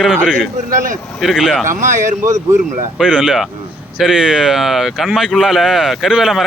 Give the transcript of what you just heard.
ஆக்கிரமிப்பு இருக்கு. இருந்தாலும் இருக்கு இல்லையா? கம்மா ஏறும்போது போயிரும்ல. போயிடும் இல்லையா? சரி, கண்மாய்க்குள்ளால கருவேல மரம்.